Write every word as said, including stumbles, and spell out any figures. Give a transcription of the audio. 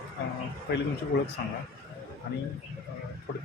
अ, पहिले तुमची ओळख सांगा आणि अ, थोडक्यात.